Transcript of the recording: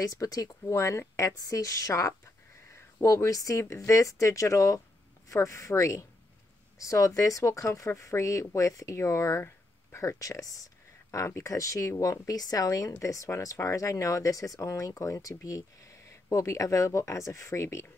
Boutique 1 Etsy shop will receive this digital for free. So this will come for free with your purchase because she won't be selling this one as far as I know. This is only going to be, will be available as a freebie.